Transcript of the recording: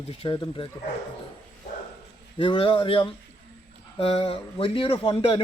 പ്രതിഷേധം രേഖപ്പെടുത്തിയത്. ഇവിടെ അറിയാം, വലിയൊരു ഫണ്ട്.